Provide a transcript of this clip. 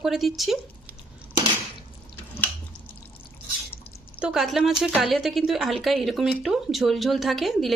করে দিচ্ছি। তো কাতলা মাছের কালিয়াতে কিন্তু হালকা এরকম একটু ঝোল ঝোল থাকে, দিলে।